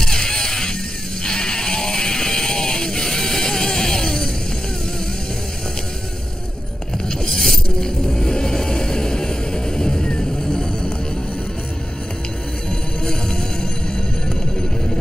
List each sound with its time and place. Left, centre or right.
0.0 s music: centre
7.2 s vehicle: centre
13.0 s music: centre